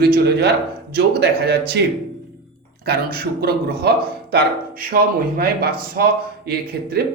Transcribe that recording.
চলে যাওয়ার যোগ দেখা যাচ্ছে। কারণ শুক্র গ্রহ তার স্বমহিমায় বা ক্ষেত্রে।